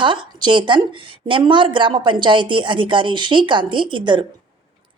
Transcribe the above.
ಚೇತನ್, ನೆಮ್ಮಾರ್ ಗ್ರಾಮ ಪಂಚಾಯಿತಿ ಅಧಿಕಾರಿ ಶ್ರೀಕಾಂತಿ ಇದ್ದರು.